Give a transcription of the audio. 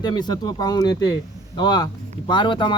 मी सत्व पाहून येते. तेव्हा ती पार्वता.